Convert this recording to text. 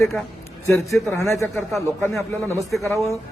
का? चर्चेत राहण्याच्या करता लोकांनी आपल्याला नमस्ते करावं.